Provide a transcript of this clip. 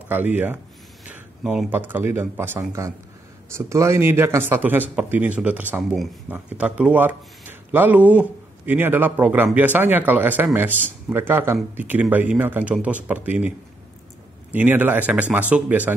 Kali ya. 04 kali dan pasangkan. Setelah ini dia akan statusnya seperti ini, sudah tersambung. Nah, kita keluar. Lalu ini adalah program. Biasanya kalau SMS mereka akan dikirim by email kan, contoh seperti ini. Ini adalah SMS masuk biasanya.